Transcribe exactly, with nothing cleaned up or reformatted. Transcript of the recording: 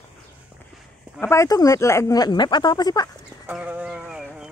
Apa itu ngeliat, ngeliat map atau apa sih, Pak? Uh,